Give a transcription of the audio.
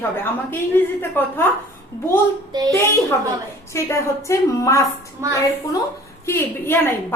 হবে। আমাকে ইংরেজিতে কথা বলতেই হবে, সেটা হচ্ছে মাস্ট। এর কোনো কি ইয়া নাই।